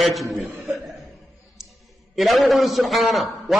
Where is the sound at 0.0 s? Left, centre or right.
Centre.